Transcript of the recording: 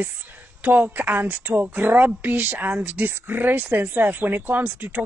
Talk and talk rubbish and disgrace themselves when it comes to talking.